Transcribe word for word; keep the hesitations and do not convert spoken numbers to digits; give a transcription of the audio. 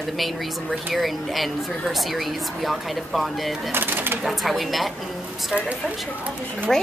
The main reason we're here, and, and through her series, we all kind of bonded. And that's how we met and started our friendship. Great.